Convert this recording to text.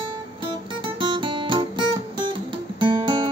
(no speech)